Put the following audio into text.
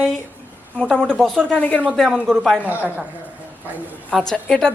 এই মোটামুটি বছর খানেকের মধ্যে এমন গরু পায় না কাকা। হ্যাঁ হ্যাঁ, পাই নাই। আচ্ছা, এটা।